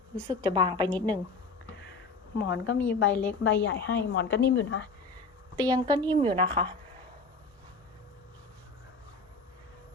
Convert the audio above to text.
รู้สึกจะบางไปนิดนึง หมอนก็มีใบเล็กใบใหญ่ให้ หมอนก็นิ่มอยู่นะ เตียงก็นิ่มอยู่นะคะ